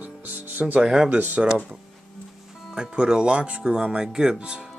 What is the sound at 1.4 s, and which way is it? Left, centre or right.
Speech, right.